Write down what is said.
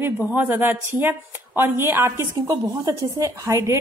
भी बहुत ज्यादा अच्छी है और ये आपकी स्किन को बहुत अच्छे से हाइड्रेट।